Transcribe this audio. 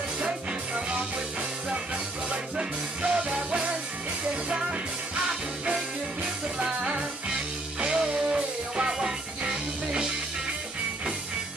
Along with self-exploration, so that when it came time, I could make it feel sublime. Hey, why won't you give to me?